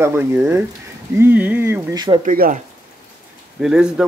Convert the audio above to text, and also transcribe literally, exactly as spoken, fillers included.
Amanhã. E o bicho vai pegar. Beleza? Então.